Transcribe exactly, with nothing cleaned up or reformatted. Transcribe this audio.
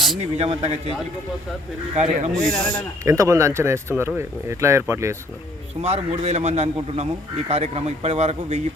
అన్ని విజయవంతంగా చేసి కార్యక్రమం ముగిస్తుంది. ఎంతమంది అంచనా వేస్తున్నారు? ఎట్లా ఏర్పాట్లు చేస్తున్నారు? సుమారు మూడు వేల మంది అనుకుంటున్నాము. ఈ కార్యక్రమం ఇప్పటి వరకు వెయ్యి.